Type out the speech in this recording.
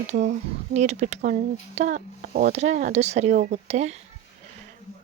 ಅದು ನೀರು ಬಿಟ್ಕೊತ ಹೋದರೆ ಅದು ಸರಿ ಹೋಗುತ್ತೆ.